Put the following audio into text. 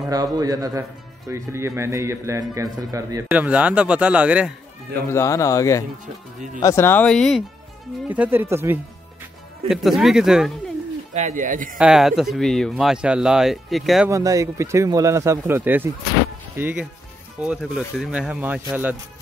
ख़राब हो जाना था, तो इसलिए मैंने ये प्लान कैंसिल कर दिया। रमज़ान का पता लग रहा है, रमज़ान आ गया। जी। सुना भाई, कित्थे तेरी तस्बीह? तेरी तस्बीह कित्थे है? तस्बीह माशाअल्लाह। एक है बंदा, एक पिछे भी मौलाना साहब खलोते सी, ठीक है, वो उत्थे खलोते सी। मैं माशाअल्लाह।